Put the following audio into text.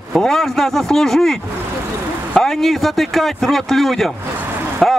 Важно заслужить, а не затыкать рот людям. А